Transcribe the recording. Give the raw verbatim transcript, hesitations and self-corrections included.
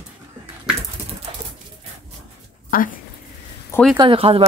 아니, 거기까지 가지 말고.